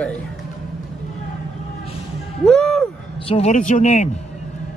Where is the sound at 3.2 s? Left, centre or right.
Left.